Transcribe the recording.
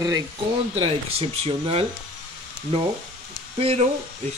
Recontra excepcional, no, pero